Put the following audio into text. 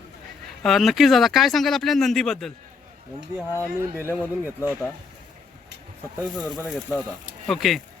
नक्कीच दादा, काय सांगाल आपल्या नंदीबद्दल? नंदी हा आम्ही बेल्यामधून घेतला होता, 27,000 रुपयाला घेतला होता.